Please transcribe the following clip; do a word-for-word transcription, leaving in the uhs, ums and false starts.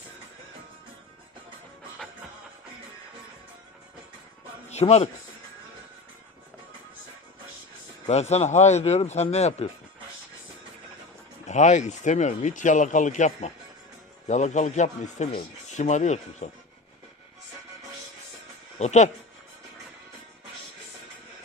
Şımarık. Ben sana hayır diyorum, sen ne yapıyorsun? Hayır istemiyorum. Hiç yalakalık yapma. Yalakalık yapma, istemiyorum. Şımarıyorsun sen. Otur.